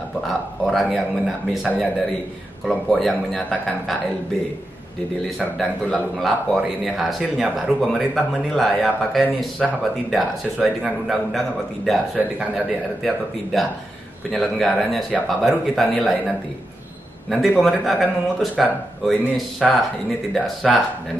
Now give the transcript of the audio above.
Orang yang misalnya dari kelompok yang menyatakan KLB di Deli Serdang itu lalu melapor ini hasilnya, baru pemerintah menilai apakah ini sah apa tidak, sesuai dengan undang-undang apa tidak, sesuai dengan ADART atau tidak, penyelenggaranya siapa, baru kita nilai nanti. Nanti pemerintah akan memutuskan, oh ini sah, ini tidak sah, dan